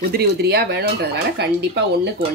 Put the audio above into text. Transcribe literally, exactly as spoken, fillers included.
உதிரி உதிரியாக வேணுன்றதுனால கண்டிப்பாக ஒன்றுக்கு ஒன்று.